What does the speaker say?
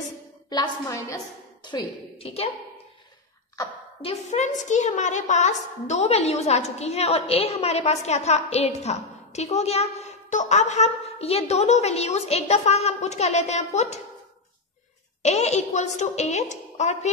Plus minus 3, ठीक है। अब डिफरेंस की हमारे पास दो वैल्यूज आ चुकी हैं और a हमारे पास क्या था, 8 था, ठीक हो गया। तो अब हम ये दोनों वैल्यूज एक दफा हम पुट कर लेते हैं, put a equals to 8 और फिर।